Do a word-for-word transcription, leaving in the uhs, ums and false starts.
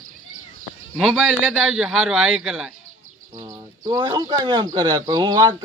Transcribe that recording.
Mobile લેતા આવજો હારો હાઈ ક્લાસ. હા, તું શું કામ એમ કરે? પણ હું વાત.